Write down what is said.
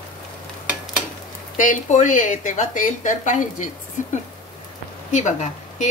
तेल पोळी आहे तेव्हा तेल तर पाहिजेच. ही बघा, ही.